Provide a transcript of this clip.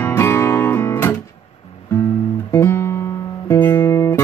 (no speech)